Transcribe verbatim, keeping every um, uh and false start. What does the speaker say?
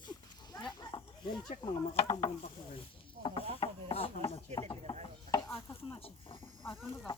Beni çekme ama kafamdan bakıver. Arkamdan çek. Bir arkasından çek. Arkamda da.